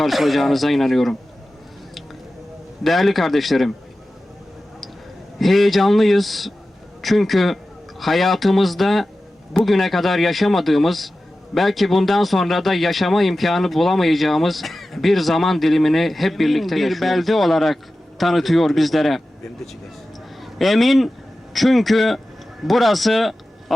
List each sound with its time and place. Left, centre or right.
0.0 s speech: centre
2.8 s speech: centre
5.4 s a man's voice: centre
20.4 s a man's voice: centre